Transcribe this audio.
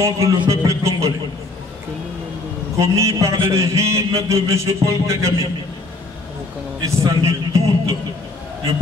Contre le peuple congolais, commis par le régime de M. Paul Kagame, et sans nul doute le